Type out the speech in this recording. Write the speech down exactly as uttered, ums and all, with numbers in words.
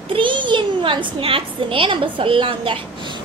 Three in one ஸ்நாக்ஸ்னே நம்ம சொல்லலாங்க.